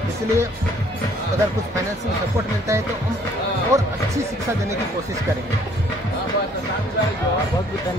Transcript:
इसलिए अगर कुछ फाइनेंशियल सपोर्ट मिलता है तो हम और अच्छी शिक्षा देने की कोशिश करेंगे। बहुत बहुत।